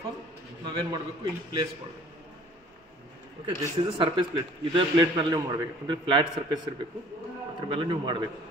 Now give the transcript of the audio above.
ನಾವೇನು ಮಾಡಬೇಕು, ಇಲ್ಲಿ ಪ್ಲೇಸ್ ಮಾಡಬೇಕು. Okay, this is a surface plate. ಇದೇ ಪ್ಲೇಟ್ ಮೇಲೆ ನೀವು ಮಾಡಬೇಕು, ಅಂದರೆ ಫ್ಲ್ಯಾಟ್ ಸರ್ಫೇಸ್ ಇರಬೇಕು, ಅದ್ರ ಮೇಲೆ ನೀವು ಮಾಡಬೇಕು.